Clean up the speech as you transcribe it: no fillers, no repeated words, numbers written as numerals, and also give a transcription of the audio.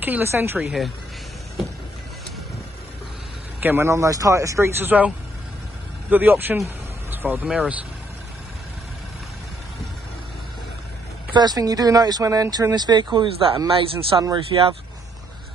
Keyless entry here. Again, when on those tighter streets as well, you've got the option to fold the mirrors. First thing you do notice when entering this vehicle is that amazing sunroof you have.